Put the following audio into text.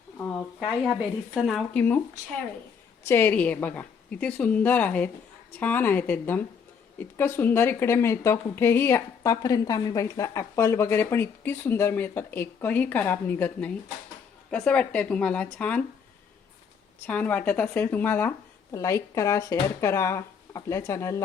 काय ह्या बेरीजचं नाव किमू? Cherry. Cherry आहे. बघा किती सुंदर आहेत, छान आहेत एकदम. इतकं सुंदर इकडे मिळतं कुठेही आत्तापर्यंत आम्ही बघितलं. ॲपल वगैरे पण इतकी सुंदर मिळतात, एकही खराब निघत नाही. कसं वाटतंय तुम्हाला? छान छान वाटत असेल तुम्हाला तर लाईक करा, शेअर करा आपल्या चॅनलला.